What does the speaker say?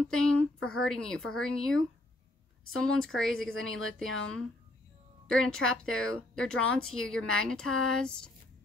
Thing for hurting you. For hurting you? Someone's crazy because they need lithium. They're in a trap though. They're drawn to you. You're magnetized.